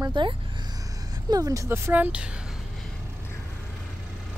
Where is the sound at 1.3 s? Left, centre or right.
Right.